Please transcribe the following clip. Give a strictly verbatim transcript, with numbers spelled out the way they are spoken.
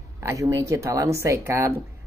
A jumentinha tá lá no cercado.